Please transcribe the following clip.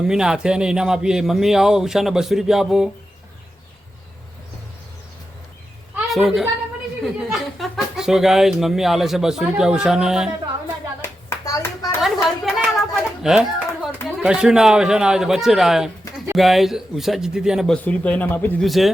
મમ્મીના હાથે એને ઇનામ આપીએ. મમ્મી, આવો, ઉષાને 200 રૂપિયા આપો. So guys, mummy આલે છે 200 રૂપિયા ઉષાને. હે, કશું ના આવે છે, ના આવે છે, વચ્ચે આવે. ગાઈઝ, ઉષા જીતી હતી, એને 200 રૂપિયા ઇનામ આપી દીધું છે.